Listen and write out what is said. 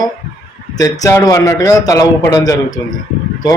తెచ్చాడు అన్నట్టుగా తల ఊపడం జరుగుతుంది.